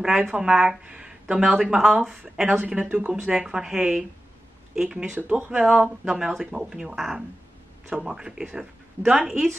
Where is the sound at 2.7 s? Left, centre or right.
Right.